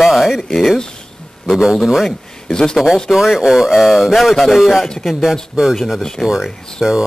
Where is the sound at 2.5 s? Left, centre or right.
Centre.